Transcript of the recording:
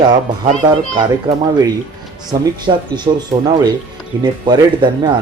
बहारदार कार्यक्रमावेळी समीक्षा किशोर सोनावळे हिने परेड दरम्यान.